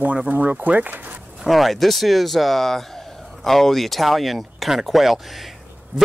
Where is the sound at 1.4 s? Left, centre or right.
Centre.